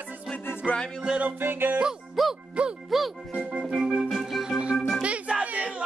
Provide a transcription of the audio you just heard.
With his grimy little fingers. Woo, woo, woo, woo. This Nothing.